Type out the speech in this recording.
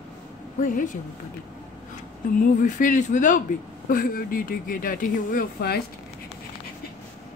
Where is everybody? The movie finished without me. I need to get out of here real fast.